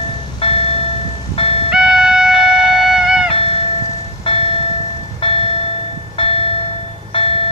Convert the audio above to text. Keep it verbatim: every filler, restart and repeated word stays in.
(no speech)